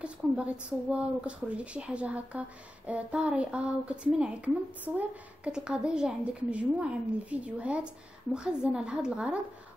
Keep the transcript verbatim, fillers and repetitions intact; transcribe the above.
كتكون باغي تصور وكتخرج لك شي حاجة هكا آه، طارئة وكتمنعك من التصوير، كتلقى déjà عندك مجموعة من الفيديوهات مخزنة لهذا الغرض.